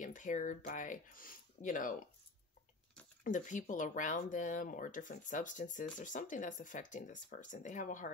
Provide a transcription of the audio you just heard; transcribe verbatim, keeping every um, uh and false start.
Impaired by, you know, the people around them or different substances or something that's affecting this person. They have a hard